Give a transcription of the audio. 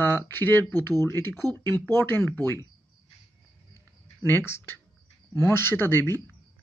ক্ষীরের পুতুল, এটি খুব ইম্পর্টেন্ট বই। নেক্সট, মহাশ্বেতা দেবী।